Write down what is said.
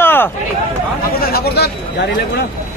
গাড়ি লাগবো না।